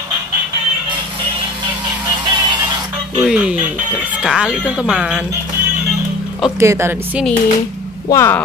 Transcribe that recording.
Wih, keren sekali teman-teman. Oke, taruh di sini. Wow.